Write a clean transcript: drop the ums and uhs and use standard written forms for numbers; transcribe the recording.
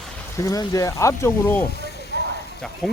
지금 현재 앞쪽으로 자,